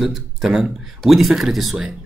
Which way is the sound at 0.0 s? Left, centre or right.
Centre.